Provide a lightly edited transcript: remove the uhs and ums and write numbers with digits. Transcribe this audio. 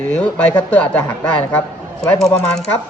รือใบคัตเตอร์อาจจะหักได้นะครับ สไลด์พอประมาณครับ